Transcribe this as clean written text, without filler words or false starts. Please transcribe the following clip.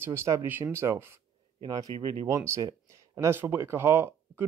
To establish himself, you know, if he really wants it. And as for Whittaker Hart, good.